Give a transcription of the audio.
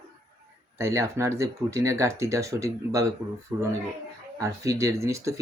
তাইলে আপনার যে প্রোটিনের ঘাটতিটা সঠিকভাবে পূরণ হইব। আর ফিডের জিনিস তো।